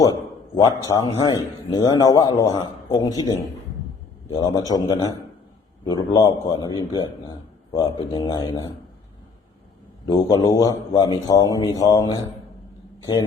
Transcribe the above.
ดวัดช้างให้เหนือนวโลหะองค์ที่หนึ่ง เดี๋ยวเรามาชมกันนะ ดูรอบๆก่อนนะพี่เพื่อนนะว่าเป็นยังไงนะ ดูก็รู้ว่ามีทองไม่มีทองนะ แค่